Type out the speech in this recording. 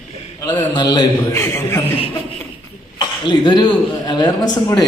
വളരെ നല്ല അഭിപ്രായം. അല്ല, ഇതൊരു അവയർനെസ്സും കൂടെ.